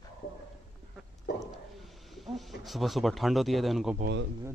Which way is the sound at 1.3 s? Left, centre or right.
Left.